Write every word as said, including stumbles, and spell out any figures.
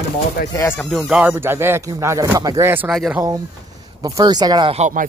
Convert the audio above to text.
To multitask. I'm doing garbage. I vacuum. Now I gotta cut my grass when I get home. But first, I gotta help my